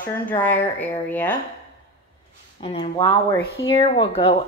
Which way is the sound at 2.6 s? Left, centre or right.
Centre.